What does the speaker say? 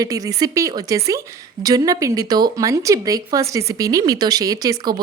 Recipe వచ్చేసి జొన్న పిండితో మంచి బ్రేక్ఫాస్ట్ రెసిపీని మీతో షేర్.